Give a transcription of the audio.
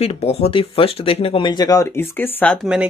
Speed बहुत ही fast देखने को मिल जाएगा। और इसके साथ मैंने